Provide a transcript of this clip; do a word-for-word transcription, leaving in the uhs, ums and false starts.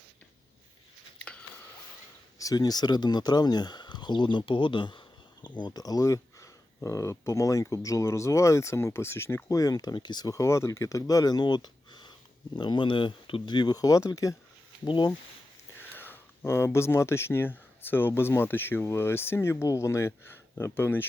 Сьогодні середина травня, холодна погода, от, але е, помаленьку бджоли розвиваються, ми пасічникуємо, там якісь виховательки і так далі. Ну от, у мене тут дві виховательки було е, безматочні. Це обезматочив е, сім'ї був, вони е, певний